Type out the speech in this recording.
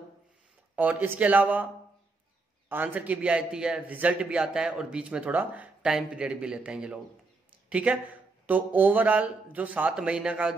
और इसके अलावा आंसर की भी आती है, रिजल्ट भी आता है और बीच में थोड़ा टाइम पीरियड भी लेते हैं ये लोग, ठीक है। तो ओवरऑल जो 7 महीने का